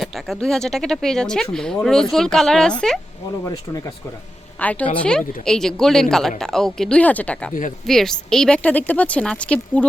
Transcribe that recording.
টাকা, 2000 টাকাটা পেয়ে যাচ্ছেন। Rose gold colour আছে, অল ওভার স্টোনে কাজ করা। আর একটা হচ্ছে এই যে গোল্ডেন কালারটা। ওকে, 2000 টাকা। ভিউয়ার্স, এই ব্যাগটা দেখতে পাচ্ছেন আজকে পুরো।